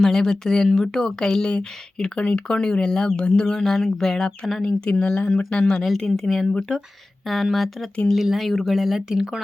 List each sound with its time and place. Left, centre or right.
0.0 s speech: centre
3.6 s speech: centre
4.6 s speech: centre
6.1 s speech: centre
6.5 s speech: left
7.5 s speech: centre
8.1 s speech: centre